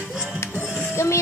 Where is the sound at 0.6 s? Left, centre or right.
Centre.